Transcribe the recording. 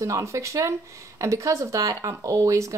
nonfiction, and because of that, I'm always